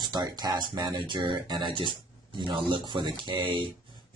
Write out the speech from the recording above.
Start Task Manager, and I just, look for the K.